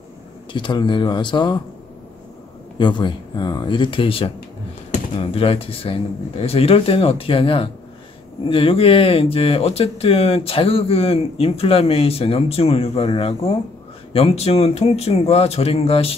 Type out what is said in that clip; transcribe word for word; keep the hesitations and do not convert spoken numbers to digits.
Distal로 내려와서 여부에 어, irritation, 어, neuritis가 있는 부분이다. 그래서 이럴 때는 어떻게 하냐? 이제 여기에 이제 어쨌든 자극은 inflammation, 염증을 유발을 하고 염증은 통증과 저림과.